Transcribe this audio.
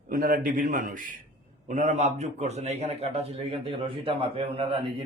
ওনারা ডিবির মানুষ, ওনারা মাপজুক করছেন। এইখানে কাটা ছিল, এইখান থেকে রশিটা মাপে ওনারা নিজে।